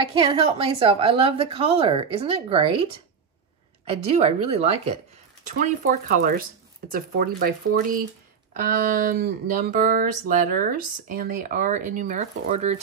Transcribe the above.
I can't help myself. I love the color. Isn't it great? I do. I really like it. 24 colors. It's a 40 by 40 numbers, letters, and they are in numerical order.